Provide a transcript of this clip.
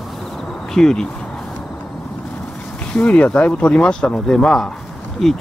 キュウリ。キュウリはだいぶ取りましたので、まあ、いい。